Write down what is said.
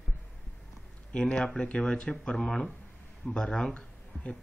એને આપણે કહેવાય છે પરમાણુ ભારાંક. એ.